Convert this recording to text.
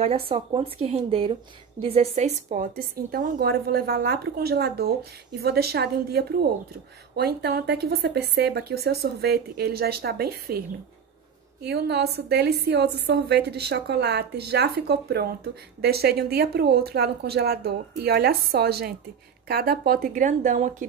Olha só quantos que renderam, 16 potes. Então agora eu vou levar lá pro congelador e vou deixar de um dia pro outro. Ou então até que você perceba que o seu sorvete ele já está bem firme. E o nosso delicioso sorvete de chocolate já ficou pronto. Deixei de um dia pro outro lá no congelador. E olha só, gente, cada pote grandão aqui.